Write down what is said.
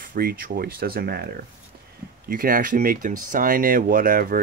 Free choice, doesn't matter. You can actually make them sign it, whatever.